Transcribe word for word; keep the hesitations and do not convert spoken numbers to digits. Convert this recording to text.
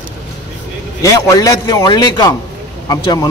हें व्हडल्यांतलें व्हडलें काम आमच्या.